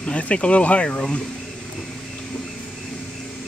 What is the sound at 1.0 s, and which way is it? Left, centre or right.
Speech, centre.